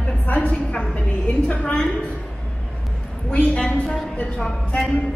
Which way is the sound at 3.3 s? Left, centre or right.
Left.